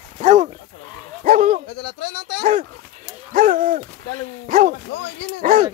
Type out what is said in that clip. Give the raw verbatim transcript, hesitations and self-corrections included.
¿Es de la truena, antes? No, ahí viene.